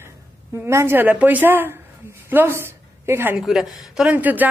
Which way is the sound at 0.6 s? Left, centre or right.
Right.